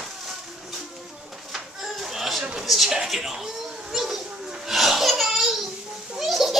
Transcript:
Well, I should put this jacket on.